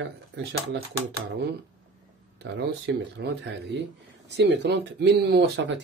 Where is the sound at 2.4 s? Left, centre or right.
Right.